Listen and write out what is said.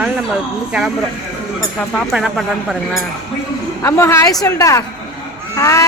நம்ம வந்து கிளம்புறோம். பாப்பா என்ன பண்ணுறான்னு பாருங்களேன். அம்மா ஹாய் சொல்டா. ஹாய்.